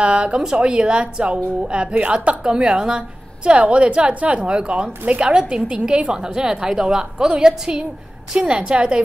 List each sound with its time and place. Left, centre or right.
0.0 s a woman's voice: right
5.3 s a woman's voice: centre